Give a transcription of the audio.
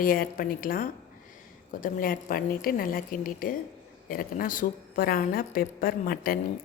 Add பண்ணிக்கலாம். கொத்தமல்லி add பண்ணிவிட்டு நல்லா கிண்டிட்டு இறக்குனா சூப்பரான பெப்பர் மட்டன்.